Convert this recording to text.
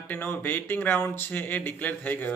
માટેનો waiting round છે એ declare થઈ ગયો.